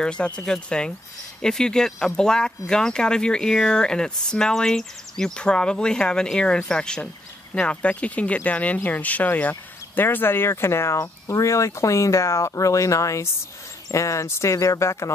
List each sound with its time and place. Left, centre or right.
0.0 s speech: centre; by 15.1 s left